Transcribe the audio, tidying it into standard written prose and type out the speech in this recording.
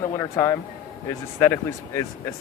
The wintertime is aesthetically